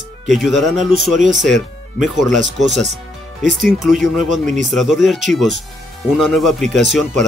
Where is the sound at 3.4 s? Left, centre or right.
Left.